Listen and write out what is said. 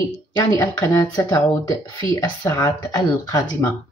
يعني القناة ستعود في الساعات القادمة.